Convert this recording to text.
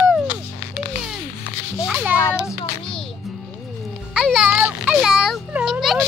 Minions! Hallo. Is voor me. Hallo, hallo. Ik ben